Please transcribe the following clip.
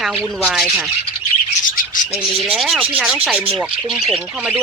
างวุ่นวายค่ะ ไม่มีแล้วพี่นาต้องใส่หมวกคลุมผมเข้ามาด้วย